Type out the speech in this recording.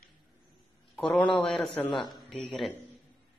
Corona virus എന്ന ഭീകരൻ.